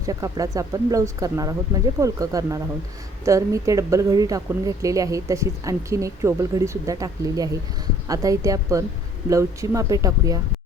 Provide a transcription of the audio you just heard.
कापडाचा आपण ब्लाऊज करणार आहोत, म्हणजे पोलकं करणार आहोत. तर मी ते डब्बल घडी टाकून घेतलेली आहे, तशीच आणखीन एक चोबल घडीसुद्धा टाकलेली आहे. आता इथे आपण ब्लाऊजची मापे टाकूया.